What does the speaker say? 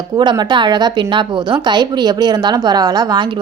கூடை மட்டும் அழகாக பின்னா போதும். கைப்பிடி எப்படி இருந்தாலும் பரவாயில்ல, வாங்கிட்டு.